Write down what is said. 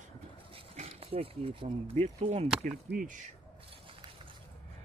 Всякие там бетон, кирпич.